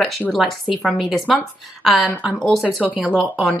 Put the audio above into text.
You would like to see from me this month. I'm also talking a lot on